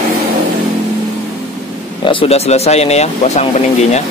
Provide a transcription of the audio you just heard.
Ya, sudah selesai ini ya pasang peningginya.